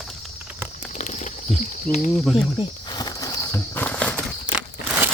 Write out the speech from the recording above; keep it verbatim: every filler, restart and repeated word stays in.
นี่โอ้ยเบิ่งนี่ นี่